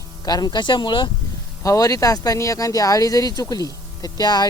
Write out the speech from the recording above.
कारण कशामुळं फवारीत असताना एखादी आळी जरी चुकली तर त्या.